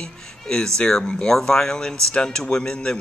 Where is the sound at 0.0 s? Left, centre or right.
Centre.